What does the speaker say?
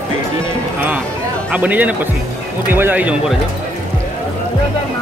હા, આ બની જાય ને પછી હું તે બાજુ આવી જાઉં, બરાબર.